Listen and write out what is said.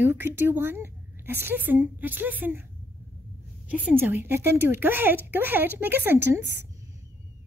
You could do one. Let's listen. Let's listen. Listen, Zoe. Let them do it. Go ahead. Go ahead. Make a sentence.